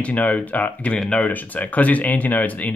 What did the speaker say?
giving a node, I should say, because there's antinodes at the end